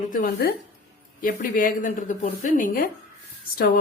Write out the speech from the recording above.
பொறுத்து வந்து எப்படி வேகுதுன்றதை பொறுத்து நீங்கள் ஸ்டவ்.